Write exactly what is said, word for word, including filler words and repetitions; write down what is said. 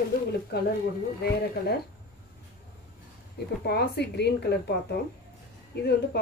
வந்து உங்களுக்கு கலர் ஒன்று வேறு கலர். இப்போ பாசி க்ரீன் கலர் பார்த்தோம். இது வந்து.